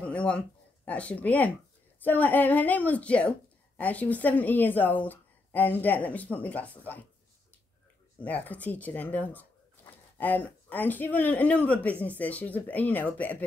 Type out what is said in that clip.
Definitely one that should be in. So her name was Jill. She was 70 years old. And let me just put my glasses on. Like a teacher then, don't I? And she ran a number of businesses. She was, a bit of